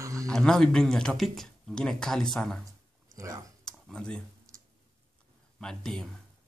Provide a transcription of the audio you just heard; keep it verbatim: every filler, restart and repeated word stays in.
And now we bring a topic ingine kali sana. Yeah. Manzi. Madem.